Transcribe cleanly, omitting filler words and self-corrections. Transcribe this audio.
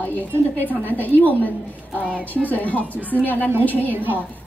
也真的非常难得，因为我们清水哈祖师庙咱龙泉岩哈。